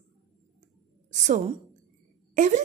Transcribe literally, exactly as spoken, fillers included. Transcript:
So, everything.